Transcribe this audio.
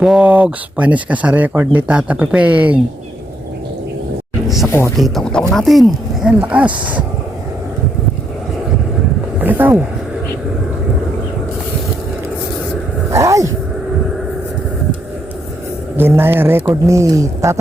Pogs, panis ka sa record ni Tata Pepeng. Sa kote, taw-taw natin. Ayan, lakas. Palitaw. Ay! Ginaya record ni Tata.